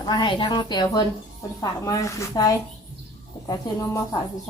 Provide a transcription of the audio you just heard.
มาให้ทางน้องเตียวเพิ่นฝากมาสีใส่ แต่ก็ซื้อนมมาฝากสีใส